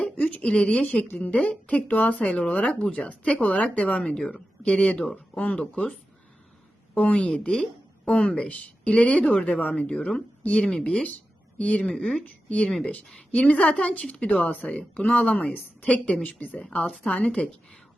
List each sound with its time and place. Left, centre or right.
0.0 s a sound: left
0.9 s a woman's voice: left
2.1 s speech: left
4.2 s speech: centre
4.6 s speech: left
5.0 s speech: centre
5.5 s a woman's voice: left
9.9 s speech: centre
10.4 s speech: left
12.2 s speech: left